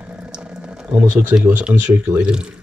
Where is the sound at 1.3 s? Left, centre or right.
Right.